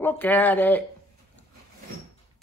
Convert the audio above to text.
Look at it.